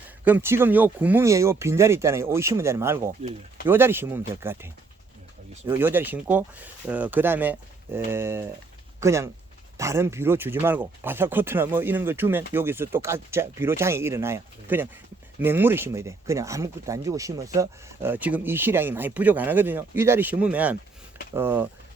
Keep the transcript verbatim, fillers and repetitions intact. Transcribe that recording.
그럼 지금 요 구멍에 요 빈자리 있잖아요. 오이 심은 자리 말고 예, 예. 요 자리 심으면 될 것 같아요. 예, 알겠습니다. 요, 요 자리 심고 어, 그 다음에 그냥 다른 비료 주지 말고 바사코트나 뭐 이런 걸 주면 여기서 또 까, 자, 비료 장애 일어나요. 그냥 맹물을 심어야 돼. 그냥 아무것도 안 주고 심어서 어, 지금 이 시량이 많이 부족 안 하거든요. 이 자리 심으면 어,